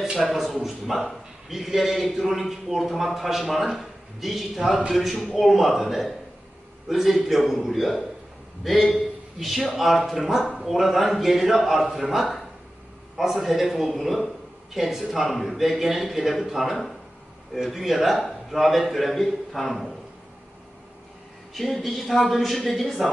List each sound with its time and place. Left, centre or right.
0.2 s a man's voice: centre
21.5 s a man's voice: centre